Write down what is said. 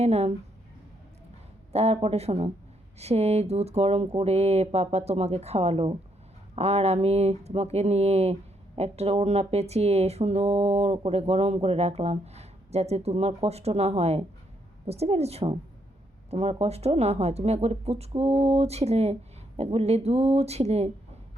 না। তারপরে শোনো, সেই দুধ গরম করে পাপা তোমাকে খাওয়ালো, আর আমি তোমাকে নিয়ে একটা ওড়না পেঁচিয়ে সুন্দর করে গরম করে রাখলাম, যাতে তোমার কষ্ট না হয়। বুঝতে পেরেছ? তোমার কষ্ট না হয়। তুমি একবারে পুচকু ছিলে, একবার লেদু ছিলে।